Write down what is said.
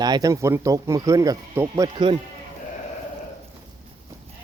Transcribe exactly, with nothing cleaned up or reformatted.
ลายทั้งฝนตกเมื่อคืนก็ตกเบิดคืน